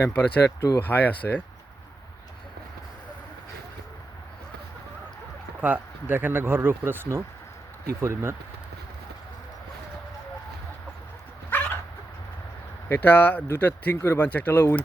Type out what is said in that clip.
Temperature একটু high আছে। দেখেন না ঘরের উপরে স্নো কি পরিমাণ। এটা দুটা থিং করে বানছে, একটা হলো।